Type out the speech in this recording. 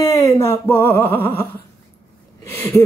Na-akpọ.